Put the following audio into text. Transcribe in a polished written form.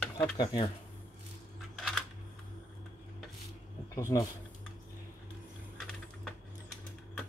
Hubcap here. Close enough.